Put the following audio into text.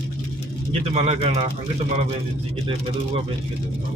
இங்கிட்டு மழை காணோம், அங்கிட்டு மழை பெஞ்சிச்சு, இங்கிட்டு மெதுவாக பெஞ்சிக்கிட்டு இருக்கு.